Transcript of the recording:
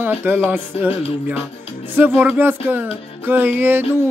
Lasă lumea să vorbească că e nu.